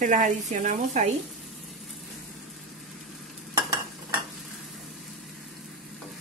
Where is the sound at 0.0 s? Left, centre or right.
Right.